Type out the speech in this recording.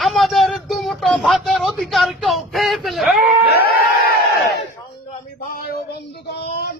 আমাদের দুমুঠো ভাতের অধিকারকেও খেয়ে ফেলে। সংগ্রামী ভাই ও বন্ধুগণ।